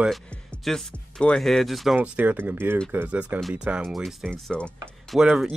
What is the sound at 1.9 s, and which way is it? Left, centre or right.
Speech, right.